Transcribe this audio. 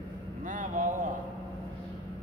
На вала.